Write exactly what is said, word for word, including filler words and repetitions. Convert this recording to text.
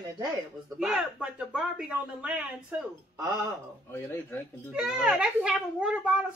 In the day, it was the bar. Yeah, but the bar be on the line too. Oh. Oh yeah, they drink and do Yeah, they be having water bottles.